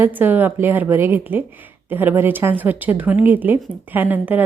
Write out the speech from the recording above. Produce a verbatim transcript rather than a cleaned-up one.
आपले हरभरे घेतले, ते हरभरे छान स्वच्छ धुवून घेतले. त्यानंतर.